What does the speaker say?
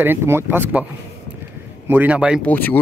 Diferente do Monte Pascoal. Morei na Bahia em Porto Seguro.